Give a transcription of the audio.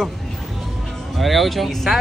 A ver, Gaucho.